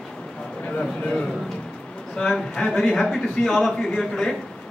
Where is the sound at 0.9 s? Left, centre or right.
Centre.